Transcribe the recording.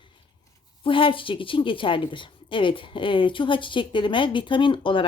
Bu her çiçek için geçerlidir. Evet, çuha çiçeklerime vitamin olarak.